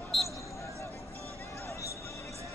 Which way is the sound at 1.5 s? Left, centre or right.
Left.